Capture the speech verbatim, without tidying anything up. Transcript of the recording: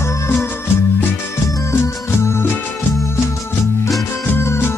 (no speech)